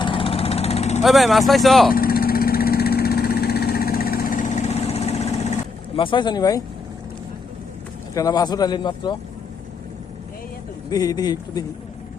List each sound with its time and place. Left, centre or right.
0.0 s vehicle: left
1.0 s speech: centre
1.9 s vehicle: left
6.0 s speech: centre
8.1 s speech: centre
10.8 s speech: centre